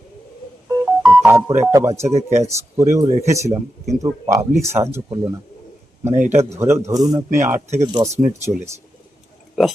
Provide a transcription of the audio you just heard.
তো তারপরে একটা বাচ্চাকে ক্যাচ করেও রেখেছিলাম, কিন্তু পাবলিক সাহায্য করলো না। মানে এটা ধরুন আপনি 8 থেকে 10 মিনিট চলেছে।